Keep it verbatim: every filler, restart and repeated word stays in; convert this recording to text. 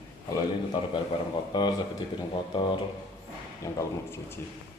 Kalau ini taruh barang-barang kotor seperti piring kotor yang kalau mau cuci.